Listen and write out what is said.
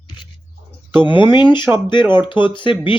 তো মুমিন শব্দের অর্থ হচ্ছে।